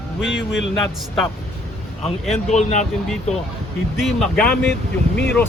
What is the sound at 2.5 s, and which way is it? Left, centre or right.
Speech, left.